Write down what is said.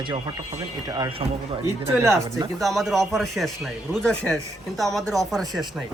যে অফারটা পাবেন এটা আর সম্ভবত ঈদ চলে আসছে, কিন্তু আমাদের অফার শেষ নাই। রোজা শেষ, কিন্তু আমাদের অফার শেষ নাই।